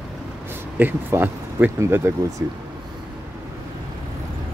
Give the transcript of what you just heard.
E infatti poi è andata così.